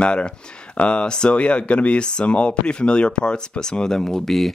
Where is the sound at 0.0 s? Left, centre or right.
Left.